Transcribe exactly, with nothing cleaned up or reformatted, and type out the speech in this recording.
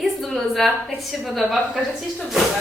Jest bluza, jak Ci się podoba? Pokażę Ci jeszcze bluzę.